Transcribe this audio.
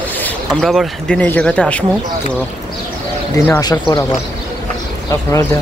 আমরা আবার দিনে এই জায়গাতে আসমু, তো দিনে আসার পর আবার আপনারা।